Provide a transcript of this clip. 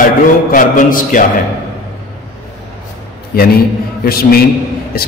Hydrocarbons क्या है, यानी it's mean.